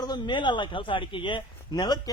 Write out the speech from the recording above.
ಮೇಲಲ್ಲ ಕೆಲಸ ಅಡಿಕೆಗೆ ನೆಲಕ್ಕೆ.